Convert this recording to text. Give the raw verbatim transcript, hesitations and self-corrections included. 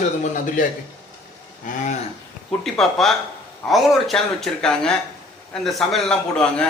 பண்ணு அதுல்யாக்கு. ஆ, குட்டி பாப்பா அவங்களும் ஒரு சேனல் வச்சுருக்காங்க. அந்த சமையல்லாம் போடுவாங்க.